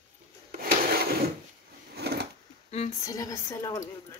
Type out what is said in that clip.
ስለበሰለ አሁን።